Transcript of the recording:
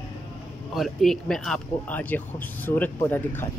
और एक मैं आपको आज एक खूबसूरत पौधा दिखाती।